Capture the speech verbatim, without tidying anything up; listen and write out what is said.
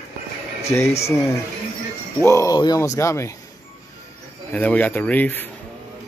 Jason. Whoa, he almost got me. And then we got the reef.